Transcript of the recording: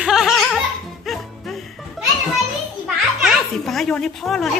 แม่จะไปที่สีฟ้ากัน สีฟ้าโยนให้พ่อเลย